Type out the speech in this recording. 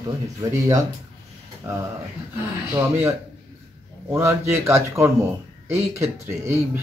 Is very young. তো আমি ওনার যে কাজকর্ম এই ক্ষেত্রে, এই।